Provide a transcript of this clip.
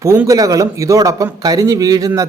പൂങ്കുലകളും ഇതോടൊപ്പം കരിഞ്ഞു വീഴുന്ന.